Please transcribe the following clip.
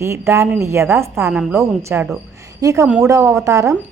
దానిని యథాస్థానంలో ఉంచాడు. ఇక మూడవ అవతారం.